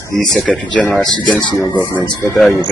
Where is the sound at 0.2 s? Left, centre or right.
Centre.